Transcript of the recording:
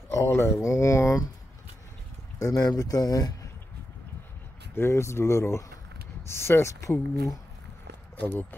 All that warm and everything. There's the little cesspool of a